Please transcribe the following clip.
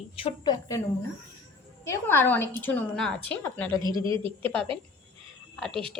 ছোট্ট একটা নমুনা। এরকম আরও অনেক কিছু নমুনা আছে, আপনারা ধীরে ধীরে দেখতে পাবেন। আর্টিস্টের।